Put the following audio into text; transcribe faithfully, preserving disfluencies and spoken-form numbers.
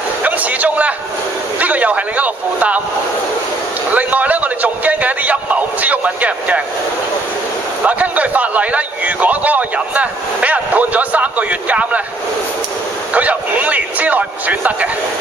咁始終咧，呢個又係另一個負擔。另外咧，我哋仲驚嘅一啲陰謀，唔知毓民驚唔驚？嗱，根據法例咧，如果嗰個人咧俾人判咗三個月監咧，佢就五年之內唔選得嘅。